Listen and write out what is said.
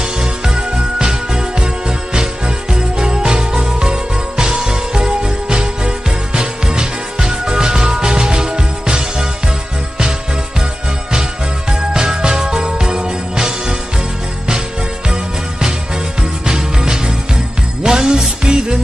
One speeding.